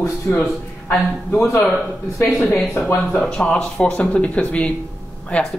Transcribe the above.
Tours, and those are the special events are ones that are charged for simply because we have to.